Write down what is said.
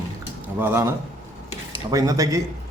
അപ്പോൾ അതാണ്. അപ്പോൾ ഇന്നത്തേക്ക്.